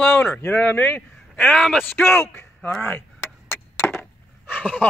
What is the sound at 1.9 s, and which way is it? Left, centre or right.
Speech, left.